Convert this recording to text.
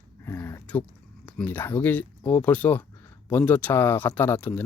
쭉 봅니다. 여기 벌써 먼저 차 갖다 놨던 데는.